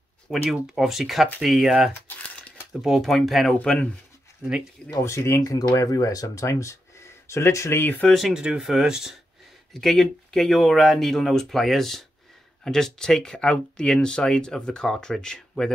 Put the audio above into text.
When you obviously cut the ballpoint pen open, obviously the ink can go everywhere sometimes. So literally, first thing to do first is get your needlenose pliers and just take out the inside of the cartridge where